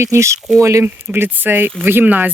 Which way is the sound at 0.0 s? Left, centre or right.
Right.